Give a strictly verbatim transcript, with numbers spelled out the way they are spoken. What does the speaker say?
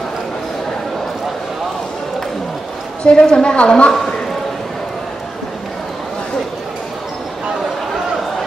选手准备好了吗？